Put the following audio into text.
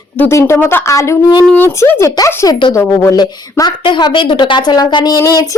দু তিনটে মতো আলু নিয়ে নিয়েছি, যেটা সেদ্ধ দেবো বলে মাখতে হবে। দুটো কাঁচা লঙ্কা নিয়ে নিয়েছি।